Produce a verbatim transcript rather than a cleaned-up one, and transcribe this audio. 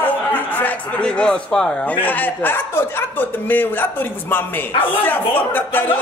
Beat tracks for niggas. He was fire. I, I, I, I thought I thought the man was. I thought he was my man. I love you, fucked up that.